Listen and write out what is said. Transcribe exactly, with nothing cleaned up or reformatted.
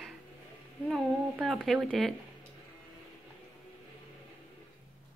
No, but I'll play with it.